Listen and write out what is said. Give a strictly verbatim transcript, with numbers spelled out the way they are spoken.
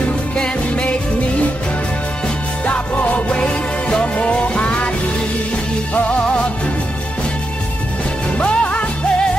You can make me stop or wait. The more I need of you, the more I.